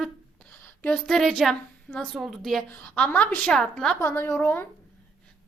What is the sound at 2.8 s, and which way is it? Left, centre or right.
Speech, centre.